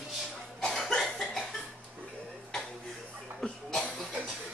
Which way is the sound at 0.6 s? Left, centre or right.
Centre.